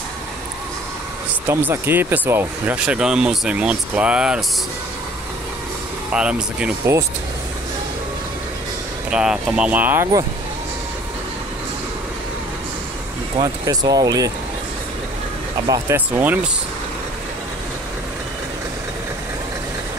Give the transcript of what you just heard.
Estamos aqui, pessoal, já chegamos em Montes Claros. Paramos aqui no posto para tomar uma água. Enquanto o pessoal ali abastece o ônibus.